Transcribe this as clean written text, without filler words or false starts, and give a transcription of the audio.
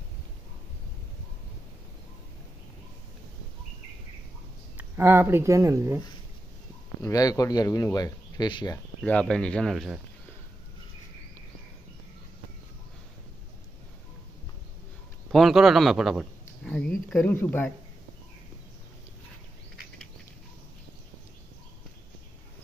આ આપણી ચેનલ છે. જય ખોડિયાર વિનુભાઈ ઠેસિયા, જો આ ભાઈની ચેનલ છે. ફોન કરો તમે ફટાફટ. હા, એ જ કરું છું ભાઈ.